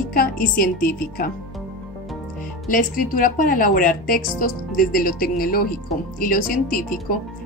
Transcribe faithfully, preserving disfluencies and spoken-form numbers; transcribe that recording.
Y científica. La escritura para elaborar textos desde lo tecnológico y lo científico.